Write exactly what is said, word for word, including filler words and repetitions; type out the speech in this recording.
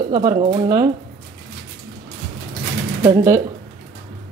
இதை பாருங்கள், ஒன்று ரெண்டு.